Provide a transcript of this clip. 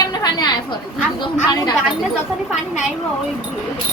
এমনি পানি আয় পরে যখন পানি ডাকা যখনই পানি নাইব ওই।